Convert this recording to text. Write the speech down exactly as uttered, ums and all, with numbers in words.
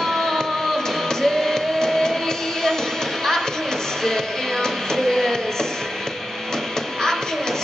All day. I can't stand this. I can't.